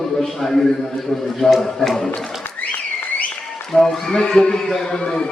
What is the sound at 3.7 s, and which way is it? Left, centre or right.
A man's voice, centre.